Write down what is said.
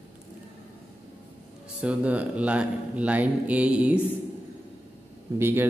So the line A is bigger.